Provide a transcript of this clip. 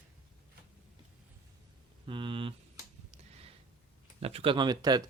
Na przykład mamy te,